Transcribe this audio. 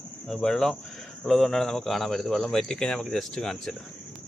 അത് വെള്ളം ഉള്ളതുകൊണ്ടാണ് നമുക്ക് കാണാൻ പറ്റുന്നത്. വെള്ളം വറ്റിക്കഴിഞ്ഞാൽ നമുക്ക് ജസ്റ്റ് കാണിച്ചു തരാം.